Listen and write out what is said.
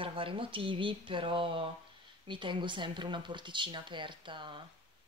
Per vari motivi, però mi tengo sempre una porticina aperta.